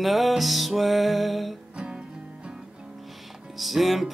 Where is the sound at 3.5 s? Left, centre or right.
Centre.